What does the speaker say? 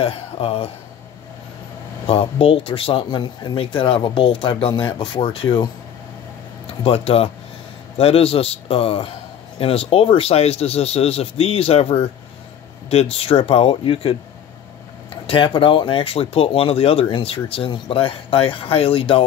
a bolt or something and make that out of a bolt. I've done that before too. But that is and as oversized as this is, if these ever did strip out, you could tap it out and actually put one of the other inserts in, but I highly doubt.